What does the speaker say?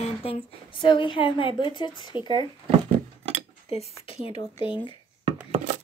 And things. So we have my Bluetooth speaker, this candle thing.